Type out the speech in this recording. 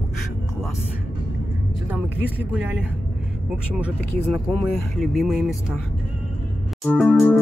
Класс. Сюда мы к Висле гуляли. В общем, уже такие знакомые, любимые места.